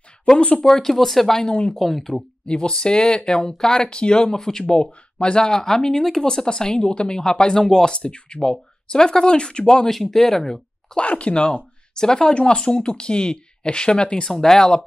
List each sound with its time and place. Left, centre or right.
0.4 s speech: left
0.7 s speech: centre
1.5 s speech: left
1.8 s speech: centre
2.4 s speech: left
7.9 s speech: left
9.8 s speech: centre
11.0 s speech: left
14.3 s speech: centre